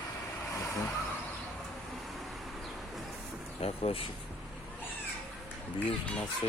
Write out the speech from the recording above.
Bakın. Yaklaşık 1 metre.